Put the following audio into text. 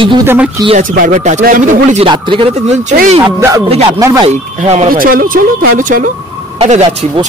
এইগুলোতে আমার কি আছে বারবার টাচ? আমি তো বলেছি রাত্রিকালে তো। এই, এটা কি আপনার বাইক? হ্যাঁ, আমার বাইক। চলো চলো তাহলে চলো। আচ্ছা যাচ্ছি, বসে।